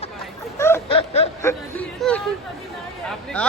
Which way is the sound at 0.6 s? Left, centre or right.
Centre.